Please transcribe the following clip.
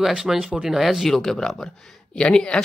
x minus 14 आया 0 के बराबर, यानी x।